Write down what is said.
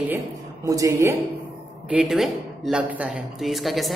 लिए मुझे ये गेटवे लगता है। तो इसका कैसा